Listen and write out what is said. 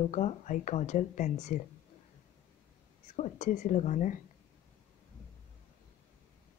का आई काजल पेंसिल, इसको अच्छे से लगाना है।